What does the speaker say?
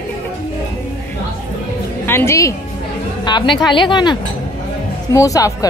हाँ जी, आपने खा लिया खाना? मुंह साफ कर।